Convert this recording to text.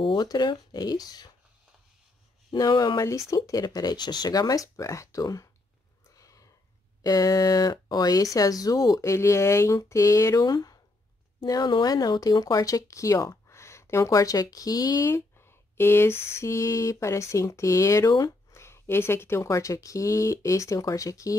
Outra, é isso? Não, é uma lista inteira, peraí, deixa eu chegar mais perto. Ó, esse azul, ele é inteiro. Não, não é não, tem um corte aqui, ó. Tem um corte aqui, esse parece inteiro. Esse aqui tem um corte aqui, esse tem um corte aqui.